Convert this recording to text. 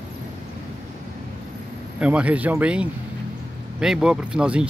É uma região bem, bem boa para o finalzinho de